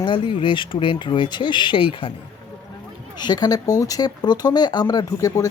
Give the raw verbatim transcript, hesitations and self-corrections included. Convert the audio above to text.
বাঙালি restaurant রয়েছে সেইখানে। সেখানে পৌঁছে প্রথমে আমরা ঢুকে পড়ে।